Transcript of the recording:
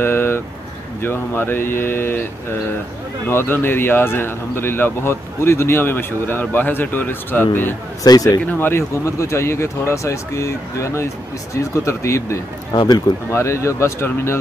जो हमारे ये नॉर्दर्न एरियाज़ हैं, अल्हम्दुलिल्लाह बहुत पूरी दुनिया में मशहूर हैं और बाहर से टूरिस्ट आते हैं। सही सही। लेकिन हमारी हुकूमत को चाहिए कि थोड़ा सा इसकी जो है ना इस चीज़ को तरतीब दें। हाँ बिल्कुल। हमारे जो बस टर्मिनल।